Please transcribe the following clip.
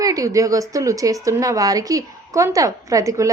Private ఉద్యోగస్తులు చేస్తున్న వారికి కొంత ప్రతికూల.